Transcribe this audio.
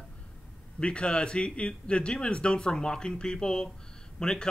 Because the demon is known for mocking people when it